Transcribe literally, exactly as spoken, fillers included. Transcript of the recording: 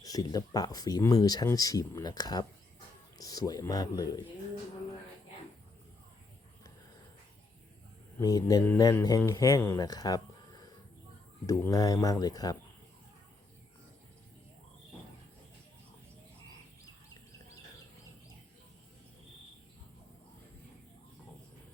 ศิลปะฝีมือช่างฉิมนะครับ สวยมากเลย มีดแน่นๆแห้งๆนะครับ ดูง่ายมากเลยครับ